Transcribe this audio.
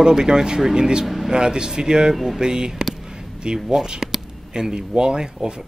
What I'll be going through in this video will be the what and the why of